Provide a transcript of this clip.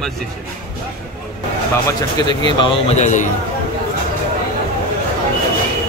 मस्त डिश है। बाबा चख के देखेंगे, बाबा को मजा आ जाएगी।